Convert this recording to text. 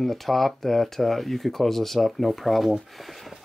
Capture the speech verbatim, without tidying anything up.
In the top that uh, you could close this up, no problem.